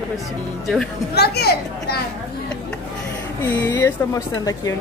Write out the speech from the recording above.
Este vídeo. E eu estou mostrando aqui.